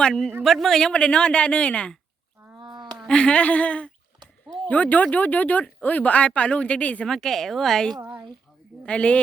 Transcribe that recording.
วนเบิดมือยังบ่ได้นอนได้เนยน่ะ หยุดหยุดหยุดหยุดหยุดอุ้ยบ่อายป่าลุงจักดิสิมาแกะเอ้ย ได้เลย